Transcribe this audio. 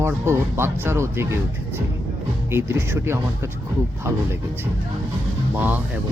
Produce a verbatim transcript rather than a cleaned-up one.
হওয়ার পর বাচ্চারাও জেগে উঠেছে। এই দৃশ্যটি আমার কাছে খুব ভালো লেগেছে। মা এবং।